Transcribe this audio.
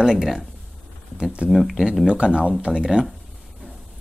Telegram, dentro do meu canal do Telegram.